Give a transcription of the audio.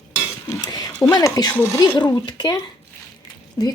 У мене пішло дві грудки. Дві.